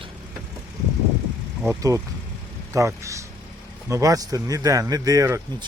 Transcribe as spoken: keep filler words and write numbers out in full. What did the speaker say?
Отут так. Ну, бачите, ніде, ні дирок, нічого.